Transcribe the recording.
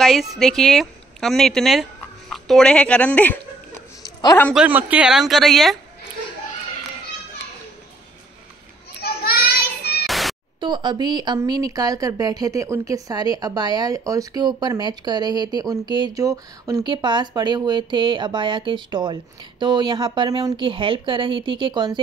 Guys देखिए हमने इतने तोड़े हैं करंदे और हमको एक मक्खी हैरान कर रही है। तो अभी अम्मी निकाल कर बैठे थे उनके सारे अबाया और उसके ऊपर मैच कर रहे थे उनके जो उनके पास पड़े हुए थे अबाया के स्टॉल। तो यहाँ पर मैं उनकी हेल्प कर रही थी कि कौन से।